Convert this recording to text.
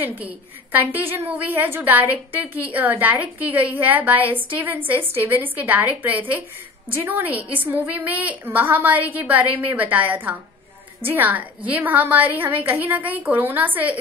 की। Contagion movie है जो डायरेक्ट की गई है बाय स्टीवन से। स्टीवन इसके डायरेक्ट रहे थे, जिन्होंने इस मूवी में महामारी के बारे में बताया था। जी हाँ, ये महामारी हमें कहीं ना कहीं कोरोना से